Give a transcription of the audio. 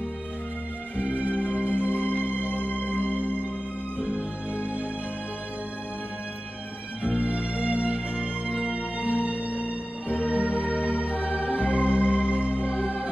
(no speech)